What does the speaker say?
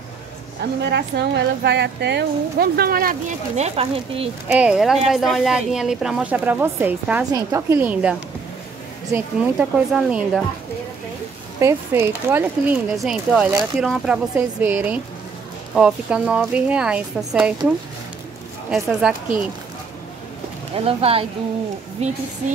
A numeração, ela vai até o... Vamos dar uma olhadinha aqui, né? Pra gente... É, ela vai dar uma olhadinha ali pra mostrar pra vocês, tá, gente? Olha que linda. Gente, muita coisa linda. Perfeito. Olha que linda, gente. Olha, ela tirou uma pra vocês verem. Ó, fica R$ 9, tá certo? Essas aqui. Ela vai do 25.